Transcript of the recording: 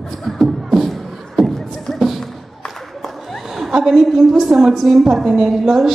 A venit timpul să mulțumim partenerilor.